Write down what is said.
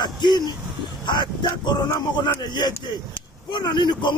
Kini ata corona moko nano eye te. Mpo na nini Kongo?